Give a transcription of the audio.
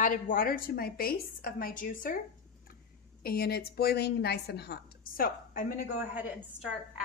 Added water to my base of my juicer and it's boiling nice and hot. So I'm gonna go ahead and start.